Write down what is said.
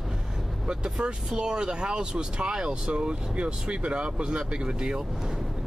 But the first floor of the house was tile, so, you know, sweep it up, wasn't that big of a deal.